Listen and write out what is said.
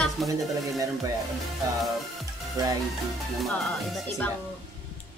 Mas maganda talaga yung meron variety ng mga Oo, iba't Kasi ibang.